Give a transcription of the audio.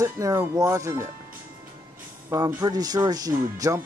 Sitting there watching it. But I'm pretty sure she would jump.